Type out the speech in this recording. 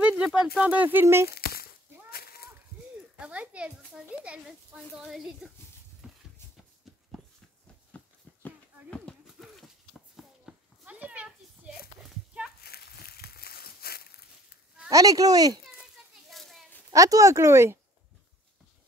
Vite, j'ai pas le temps de filmer. Après, si elle va pas vite, elle va se prendre les trous. Moi, j'ai fait une petite sieste. Allez, Chloé. À toi, Chloé.